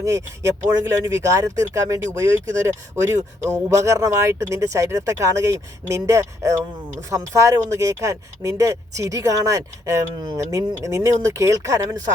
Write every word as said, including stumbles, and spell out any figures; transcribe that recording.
എപ്പോഴെങ്കിലും അവന് വികാരം തീർക്കാൻ വേണ്ടി ഉപയോഗിക്കുന്നൊരു ഒരു ഉപകരണമായിട്ട് നിൻ്റെ ശരീരത്തെ കാണുകയും നിൻ്റെ സംസാരം ഒന്ന് കേൾക്കാൻ, നിൻ്റെ ചിരി കാണാൻ, നിന്നെ ഒന്ന് കേൾക്കാൻ അവൻ.